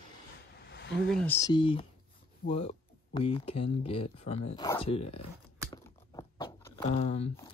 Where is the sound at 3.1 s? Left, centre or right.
Centre.